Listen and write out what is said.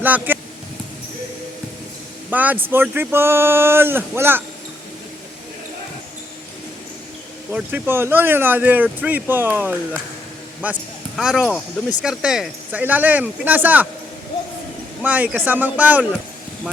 Lucky. Buds for triple. Wala. For triple. Oh, another triple. Bas Haro, dumiskarte. Sa ilalim, pinasa. May kasamang foul.